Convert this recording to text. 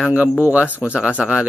Hanggang bukas kung sakasakali.